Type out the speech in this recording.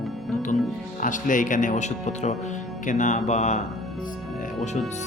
নতুন আসলে এখানে ওষুধপত্র কেনা বা ওষুধ।